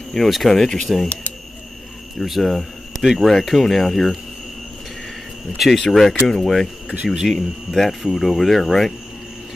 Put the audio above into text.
You know, it's kind of interesting. There's a big raccoon out here. I chased the raccoon away because he was eating that food over there, right?